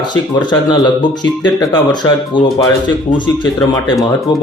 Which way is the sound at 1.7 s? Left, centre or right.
Centre.